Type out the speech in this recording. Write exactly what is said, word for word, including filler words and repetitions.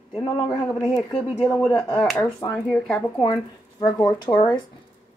They're no longer hung up in their head. Could be dealing with a, a earth sign here, Capricorn, Virgo, or Taurus.